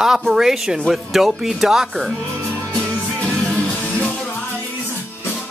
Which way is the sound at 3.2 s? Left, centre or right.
Centre.